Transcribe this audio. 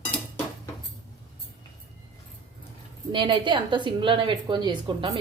నేనైతే అంత సిమ్లోనే పెట్టుకొని చేసుకుంటాం.